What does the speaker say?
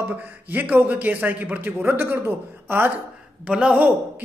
आप ये कहोगे कि एसआई की भर्ती को रद्द कर दो। आज भला हो।